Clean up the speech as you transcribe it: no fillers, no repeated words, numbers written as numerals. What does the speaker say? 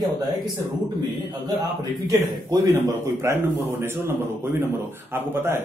क्या होता है कि इस रूट में अगर आप रिपीटेड है, कोई भी नंबर हो, कोई प्राइम नंबर हो, नेचुरल नंबर हो, कोई भी नंबर हो, आपको पता है।